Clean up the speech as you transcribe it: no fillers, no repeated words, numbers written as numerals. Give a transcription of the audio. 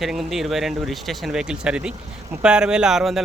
ఉంది. 22 registration vehicle sir ఇది. 36,600.